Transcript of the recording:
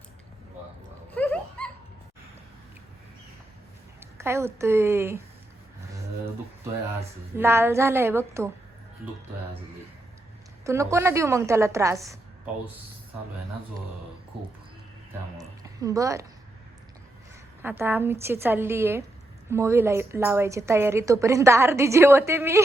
वा वा वा. काय होतंय? अरे, दुखतोय आज. लाल झालाय बघ तो. दुखतोय आज लई. तू नको ना देऊ मग त्याला त्रास. पाऊस चालू आहे ना जो खूप, त्यामुळं. बर, आता आमची चालली आहे मूवीला लावायची तयारी. तोपर्यंत अर्धी जेवते मी.